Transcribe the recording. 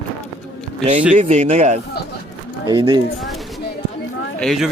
Yayındayız, yayına gel. Yayındayız. Age of.